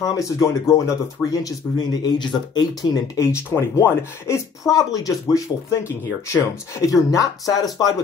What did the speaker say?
Thomas is going to grow another 3 inches between the ages of 18 and age 21 is probably just wishful thinking here, chooms. If you're not satisfied with